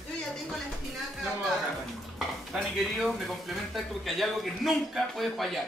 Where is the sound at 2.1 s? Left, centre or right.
Centre.